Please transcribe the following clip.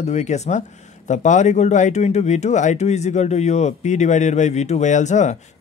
दुवै केसमा। त power equal to I2 into V2, I2 is equal to yo P divided by V2 भइहाल्छ।